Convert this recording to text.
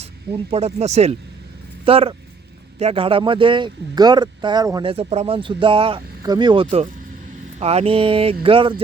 ऊन पडत नसेल तर त्या घाडामध्ये गर तयार होण्याचं प्रमाणसुद्धा कमी होतं आणि गर.